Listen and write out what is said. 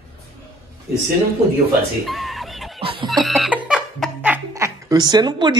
Você não podia fazer. Você não podia.